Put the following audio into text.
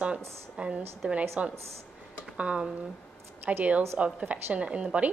And the Renaissance ideals of perfection in the body.